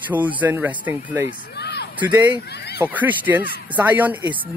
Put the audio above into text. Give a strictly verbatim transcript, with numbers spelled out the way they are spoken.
Chosen resting place. Today, for Christians, Zion is